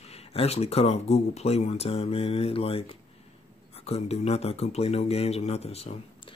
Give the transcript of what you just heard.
I actually cut off Google Play one time, man, and it like, I couldn't do nothing. I couldn't play no games or nothing. So.